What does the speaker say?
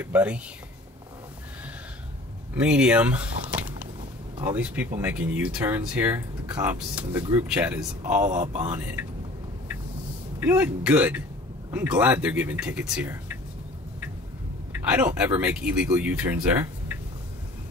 Buddy. Medium. All these people making U-turns here, the cops and the group chat is all up on it. You know what? Good. I'm glad they're giving tickets here. I don't ever make illegal U-turns there.